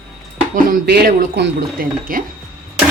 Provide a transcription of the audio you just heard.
ಒಂದೊಂದು ಬೇಳೆ ಉಳ್ಕೊಂಡು ಬಿಡುತ್ತೆ ಅದಕ್ಕೆ.